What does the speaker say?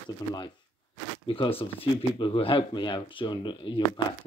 Stuff in life because of a few people who helped me out during the year back.